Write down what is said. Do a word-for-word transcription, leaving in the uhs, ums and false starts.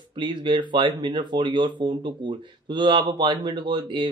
Please wait five minute for your phone to cool. तो, तो आप पाँच मिनट को।